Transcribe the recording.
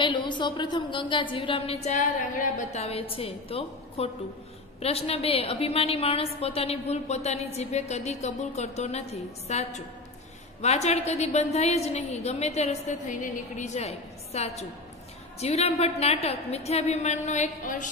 પહેલું, સૌપ્રથમ ગંગા જીવરામને ચાર આંગળા બતાવે છે, તો ખોટું. પ્રશ્ન 2, અભિમાની માણસ પોતાની ભૂલ પોતાની જીભે કદી કબૂલ કરતો નથી, સાચું. વાચાળ કદી બંધાય જ નહીં, ગમે તે રસ્તે થઈને નીકળી જાય, સાચું. જીવરામ ભટ્ટ નાટક મિથ્યાભિમાનનો એક અંશ.